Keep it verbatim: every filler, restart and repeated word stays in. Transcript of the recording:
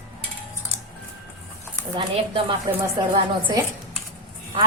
આને એકદમ આપણે મસળવાનો છે. આ.